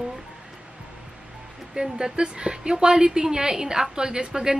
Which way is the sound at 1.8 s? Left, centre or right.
Right.